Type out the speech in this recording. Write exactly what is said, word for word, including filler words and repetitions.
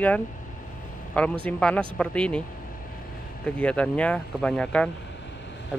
Kan kalau musim panas seperti ini, kegiatannya kebanyakan.